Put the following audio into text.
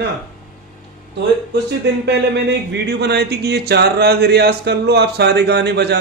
ना। तो कुछ दिन पहले मैंने एक वीडियो बनाई थी कि ये 4 राग रियाज कर लो, आप सारे गाने बजा।